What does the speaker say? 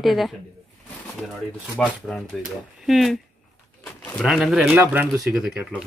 ಇದೆ. ಇದು ನೋಡಿ, ಇದು ಸುಭಾಷ್ ಬ್ರ್ಯಾಂಡ್ ಇದೆ. ಬ್ರ್ಯಾಂಡ್ ಅಂದ್ರೆ ಎಲ್ಲ ಬ್ರ್ಯಾಂಡ್ ಸಿಗುತ್ತೆ ಕ್ಯಾಟ್ಲಾಗ್.